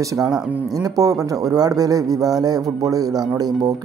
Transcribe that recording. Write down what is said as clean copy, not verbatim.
കാണാം. ഇന്നിപ്പോൾ ഒരുപാട് പേര് വിവാലെ ഫുട്ബോൾ ഡൗൺലോഡ് ചെയ്യുമ്പോൾ.